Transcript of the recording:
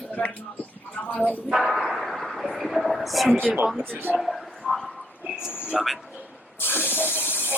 신기해. 라멘?